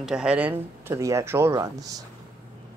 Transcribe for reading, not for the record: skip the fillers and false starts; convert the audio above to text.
To head in to the actual runs.